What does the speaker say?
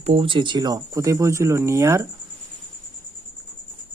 পৌঁছেছিল। কোথায় পৌঁছেছিল? নিয়ার।